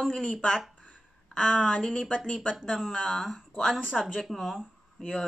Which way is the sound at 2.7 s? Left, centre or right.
Centre.